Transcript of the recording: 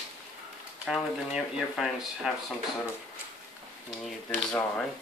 Apparently the new earphones have some sort of new design.